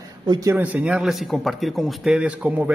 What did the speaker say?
Hoy quiero enseñarles y compartir con ustedes cómo ver.